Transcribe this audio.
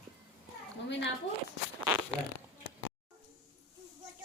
મમ્મીને આપો.